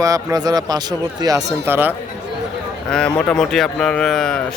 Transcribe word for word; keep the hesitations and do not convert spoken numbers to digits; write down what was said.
আপনারা যারা পার্শ্ববর্তী আছেন তারা আহ, মোটামুটি আপনার।